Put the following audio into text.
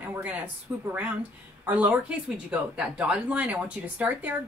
And we're going to swoop around. Our lowercase, we go that dotted line. I want you to start there,